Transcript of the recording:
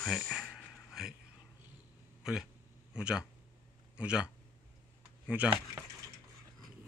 はい。はい。おいで。もーちゃん。もーちゃん。もーちゃん。